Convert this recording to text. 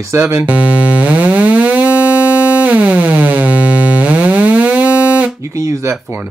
7. You can use that for an